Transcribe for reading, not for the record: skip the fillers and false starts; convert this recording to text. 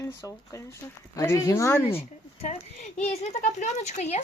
Не сов, конечно. Оригінальний? Та. Ні, якщо така пленочка є,